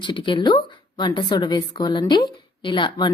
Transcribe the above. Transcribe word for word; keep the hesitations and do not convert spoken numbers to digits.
చిటికెళ్ళు వంట సోడా వేసుకోవాలండి. ఇలా.